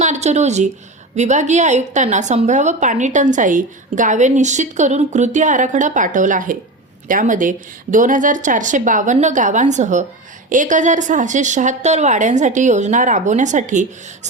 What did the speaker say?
मार्च रोजी विभागीय आयुक्तांना संभाव्य पाणी टंचाई गावे निश्चित करून कृती आराखडा पाठवला आहे. त्यामध्ये 2452 गावांसह 1676 वाड्यांसाठी योजना राबवण्यासाठी.